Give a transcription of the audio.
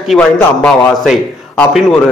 சக்தி வாய்ந்த அமாவாசை அப்படின்னு ஒரு